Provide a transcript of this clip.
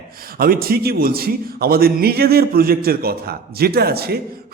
আমি ঠিকই বলছি, আমাদের নিজেদের প্রজেক্টের কথা, যেটা আছে।